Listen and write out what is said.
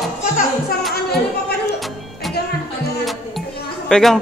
Foto sama ondel-ondel papa dulu. Pegangan, pegangan, pegangan. Pegang.